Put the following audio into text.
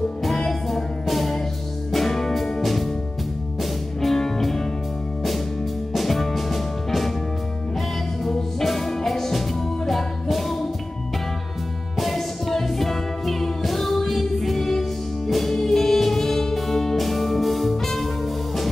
És a peste, és rojão, és furacão, és coisa que não existe.